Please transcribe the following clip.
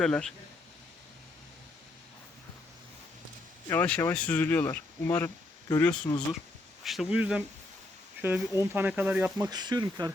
Yavaş yavaş süzülüyorlar. Umarım görüyorsunuzdur. İşte bu yüzden şöyle bir 10 tane kadar yapmak istiyorum ki.